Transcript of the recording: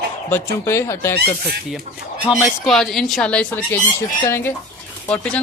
बच्चों पे अटैक कर सकती है। तो हम इसको आज इंशाल्लाह इस वाले केज में शिफ्ट करेंगे और पिजन।